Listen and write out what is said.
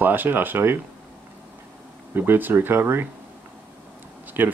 Flash it, I'll show you. Reboots the recovery. Let's give it a